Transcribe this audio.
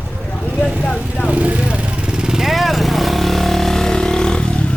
Sir!